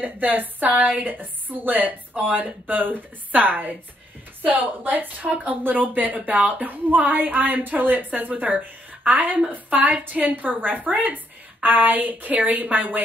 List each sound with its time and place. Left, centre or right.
0.0 s speech: right